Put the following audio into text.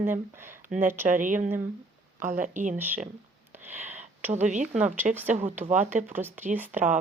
Не чарівним, але іншим. Чоловік навчився готувати прості страви.